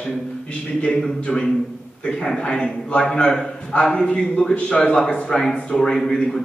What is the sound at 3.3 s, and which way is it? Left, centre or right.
A man's voice, centre.